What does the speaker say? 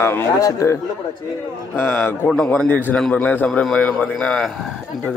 முடிச்சுட்டு கூட்டம் குறைஞ்சிடுச்சு நண்பர்களே. சபரிமலையில் பார்த்தீங்கன்னா.